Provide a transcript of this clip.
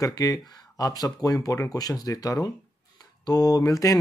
करके आप सबको इंपॉर्टेंट क्वेश्चंस देता रहूँ। तो मिलते हैं।